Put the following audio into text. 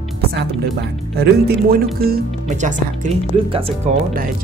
ផ្សារទំនើបបាន។ រឿងទី1នោះគឺម្ចាស់សហគ្រាសឬកសិករដែល